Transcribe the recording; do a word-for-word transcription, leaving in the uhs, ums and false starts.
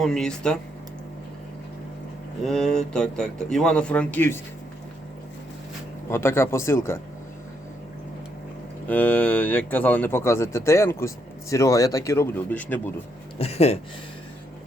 Міста. Е, так, так, так. Івано-Франківськ. Отака посилка. Е, як казали, не показуйте Т Н-ку. Серега, я так і роблю, більш не буду.